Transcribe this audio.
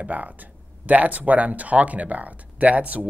About. That's what I'm talking about. That's